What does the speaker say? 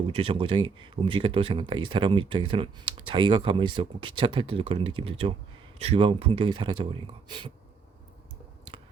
우주 정거장이 움직였다고 생각한다. 이 사람 입장에서는 자기가 가만히 있었고 기차 탈 때도 그런 느낌 들죠. 주변 풍경이 사라져버린 거.